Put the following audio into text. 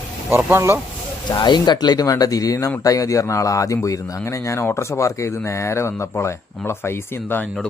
ഉറപ്പാണല്ലോ? ചായയും കട്ട്ലേറ്റും വേണ്ട, തിരിയുന്ന മുട്ടായി മതി പറഞ്ഞ ആൾ ആദ്യം പോയിരുന്നു. അങ്ങനെ ഞാൻ ഓട്ടോറിക്ഷ പാർക്ക് ചെയ്ത് നേരെ വന്നപ്പോളെ നമ്മളെ ഫൈസി എന്താ എന്നോട്.